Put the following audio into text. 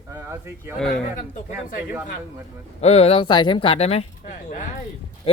เออเอาสีเขียว เออ กันตกก็ต้องใส่เข็มขัด เหมือน เออต้องใส่เข็มขัดได้ไหม ได้